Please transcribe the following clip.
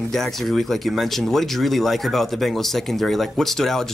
Dax every week, like you mentioned. What did you really like about the Bengals secondary? Like, what stood out?